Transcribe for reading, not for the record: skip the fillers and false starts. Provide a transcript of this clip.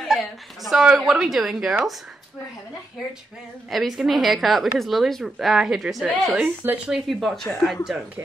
Yeah. So what are we doing, girls? We're having a hair trim. Abby's getting a haircut because Lily's hairdresser, actually. Literally, if you botch it, I don't care.